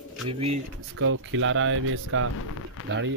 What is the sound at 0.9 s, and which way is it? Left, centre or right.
Speech, right.